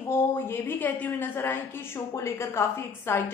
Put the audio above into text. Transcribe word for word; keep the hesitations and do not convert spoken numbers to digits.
वो ये भी कहती हुई नजर आई कि शो को लेकर काफी एक्साइटेड।